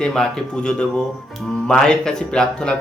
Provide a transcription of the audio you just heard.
মাকে পুজো দেব, মায়ের কাছে প্রার্থনা।